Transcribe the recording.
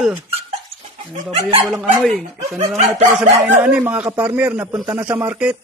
Ang baboy ang walang amoy. Ito na lang natira sa mga inani, mga kaparmer, napunta na sa market.